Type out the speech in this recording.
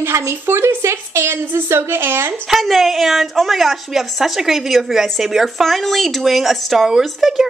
Academy 436, and this is Ahsoka and Henne, and oh my gosh, we have such a great video for you guys today. We are finally doing a Star Wars figure.